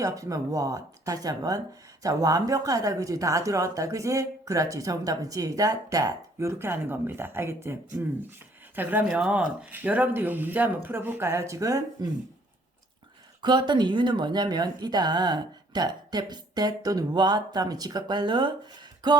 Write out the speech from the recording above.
없으면 what. 다시 한번. 자, 완벽하다, 그지? 다 들어왔다, 그지? 그렇지. 정답은 시작, that. 요렇게 하는 겁니다. 알겠지? 자, 그러면 여러분들 이 문제 한번 풀어볼까요, 지금? 그 어떤 이유는 뭐냐면, 이다. That, that 또는 what 다음에 직각괄호. 그